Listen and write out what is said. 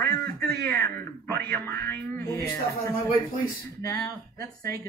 Friends to the end, buddy of mine. Move your stuff out of my way, please. Now, let's say